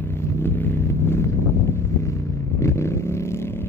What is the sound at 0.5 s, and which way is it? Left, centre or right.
Vehicle, left.